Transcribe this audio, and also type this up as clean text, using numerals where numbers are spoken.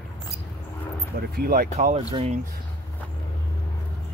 But if you like collard greens,